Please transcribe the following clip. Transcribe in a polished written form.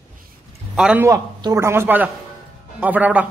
आरन हुआ तो बैठाऊंगा उस पर, आजा आ फटाफट।